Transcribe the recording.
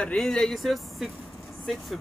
Range रहेगी सिर्फ 650।